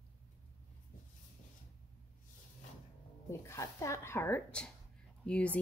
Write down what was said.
We cut that heart using